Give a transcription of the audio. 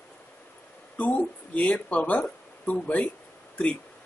2a power 2 by 3.